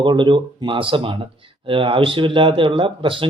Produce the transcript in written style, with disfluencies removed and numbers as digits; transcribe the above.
ഉള്ളൊരു മാസമാണ്. ആവശ്യമില്ലാതെയുള്ള പ്രശ്നങ്ങൾ.